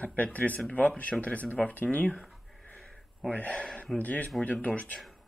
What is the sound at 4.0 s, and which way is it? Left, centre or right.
Speech, left.